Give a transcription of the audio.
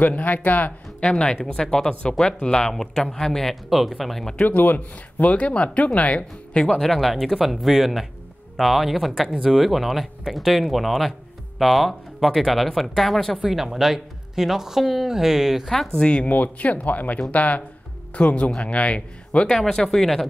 Gần 2K. Em này thì cũng sẽ có tần số quét là 120 Hz ở cái phần màn hình mặt trước luôn. Với cái mặt trước này thì các bạn thấy rằng là những cái phần viền này, đó, những cái phần cạnh dưới của nó này, cạnh trên của nó này, đó, và kể cả là cái phần camera selfie nằm ở đây thì nó không hề khác gì một chiếc điện thoại mà chúng ta thường dùng hàng ngày. Với camera selfie này thậm